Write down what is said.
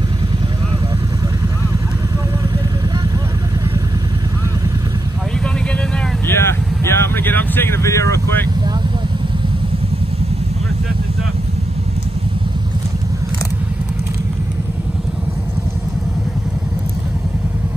Are you gonna get in there? Yeah, I'm gonna get. I'm taking a video real quick. I'm gonna set this up.